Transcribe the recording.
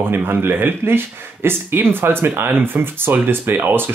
Im Handel erhältlich, ist ebenfalls mit einem 5 Zoll Display ausgestattet.